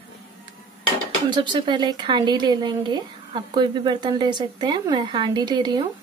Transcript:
हम सबसे पहले एक हांडी ले लेंगे, आप कोई भी बर्तन ले सकते हैं, मैं हांडी ले रही हूँ।